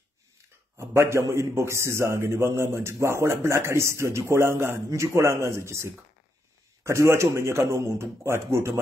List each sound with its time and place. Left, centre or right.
0.7 s a man's voice: right